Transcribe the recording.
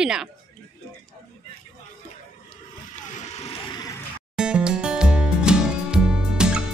না।